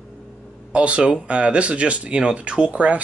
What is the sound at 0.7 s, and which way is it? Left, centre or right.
Speech, right.